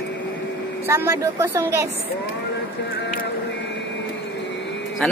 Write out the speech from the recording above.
Sama 2-0 guys.